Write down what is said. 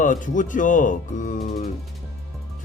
죽었죠.